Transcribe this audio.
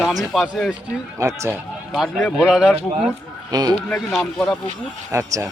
আমি পাশে এসেছি। আচ্ছা। কাটলে ভোলাদার পুকুর, খুব নাকি নাম করা পুকুর। আচ্ছা।